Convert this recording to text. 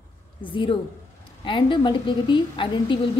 0 and multiplicative identity will be.